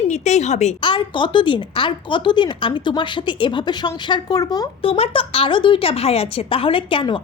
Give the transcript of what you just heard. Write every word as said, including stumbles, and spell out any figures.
নিতেই হবে। আর কতদিন, আর কতদিন আমি তোমার সাথে এভাবে সংসার করব? তোমার তো আরো দুইটা ভাই আছে, তাহলে কেন?